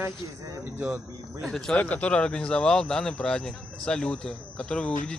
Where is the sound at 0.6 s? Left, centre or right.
Right.